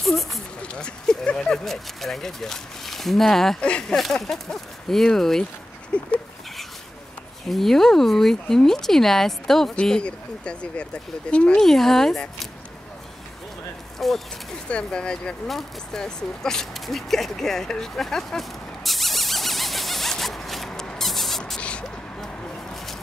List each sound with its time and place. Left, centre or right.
0.0 s a sound: centre
0.6 s speech: centre
5.9 s goat: centre
7.4 s speech: centre
13.9 s speech: centre
14.7 s a sound: centre